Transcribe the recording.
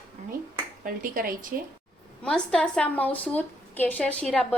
आणि पलटी करायची. मस्त असा मौसूद केशर शिरा.